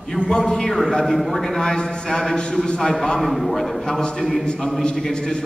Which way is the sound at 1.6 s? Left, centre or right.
Centre.